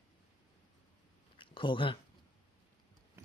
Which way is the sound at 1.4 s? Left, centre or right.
Left.